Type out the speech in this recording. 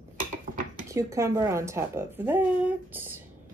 Cucumber on top of that.